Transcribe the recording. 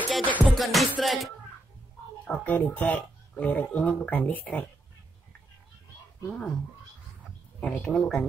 Ejek bukan diss track. Oke, dicek. Lirik ini bukan diss track. Lirik ini bukan.